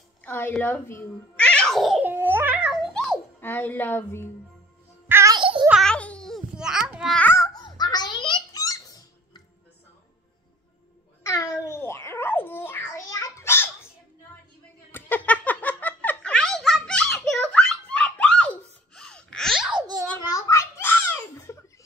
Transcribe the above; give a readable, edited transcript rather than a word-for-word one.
I love you. I love you.